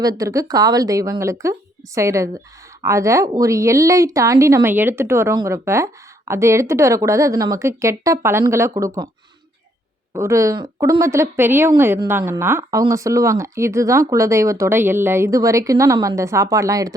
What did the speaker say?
தெய்வத்திற்கு, காவல் தெய்வங்களுக்கு செய்கிறது. அதை ஒரு எல்லை தாண்டி நம்ம எடுத்துகிட்டு வரோங்கிறப்ப அதை எடுத்துகிட்டு வரக்கூடாது. அது நமக்கு கெட்ட பலன்களை கொடுக்கும். ஒரு குடும்பத்தில் பெரியவங்க இருந்தாங்கன்னா அவங்க சொல்லுவாங்க, இதுதான் குலதெய்வத்தோட எல்லை, இது வரைக்கும் தான் நம்ம அந்த சாப்பாடெலாம் எடுத்துகிட்டு.